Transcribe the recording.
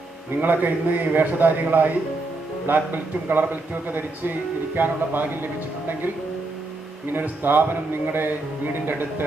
നിങ്ങളൊക്കെ ഇന്ന് ഈ വേഷധാരികളായി ബ്ലാക്ക് ബെൽറ്റും കളർ ബെൽറ്റും ഒക്കെ ധരിച്ച് ഇരിക്കാനുള്ള ഭാഗ്യം ലഭിച്ചിട്ടുണ്ടെങ്കിൽ ഇങ്ങനൊരു സ്ഥാപനം നിങ്ങളുടെ വീടിന്റെ അടുത്ത്.